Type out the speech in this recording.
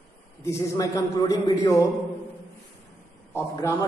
This is my concluding video of grammar.